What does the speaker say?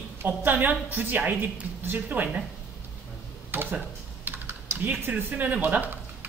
없다면 굳이 ID 붙일 필요가 있나요? 없어요. React를 쓰면은 뭐다?